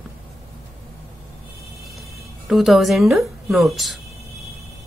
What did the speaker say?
2000 notes.